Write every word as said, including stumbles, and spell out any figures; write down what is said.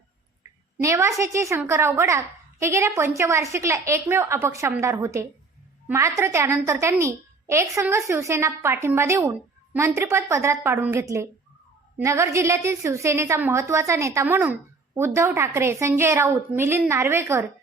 नेवाशेचे शंकरराव गडाख हे गेल्या पंचवार्षिकला एकमेव अपक्ष आमदार होते. मात्र त्यानंतर त्यांनी एकसंघ शिवसेना पाठिंबा देऊन मंत्रिपद पदरात पाडून घेतले. नगर जिल्ह्यातील शिवसेनेचा महत्त्वाचा नेता म्हणून उद्धव ठाकरे, संजय राऊत, मिलिंद नार्वेकर.